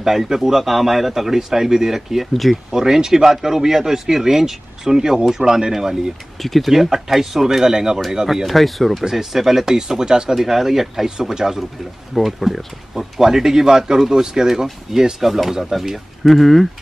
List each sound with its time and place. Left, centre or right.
0.0 s speech: centre
2.3 s speech: centre
2.7 s speech: centre
6.4 s speech: centre
9.0 s speech: centre
10.3 s speech: centre
11.1 s speech: centre
12.1 s speech: centre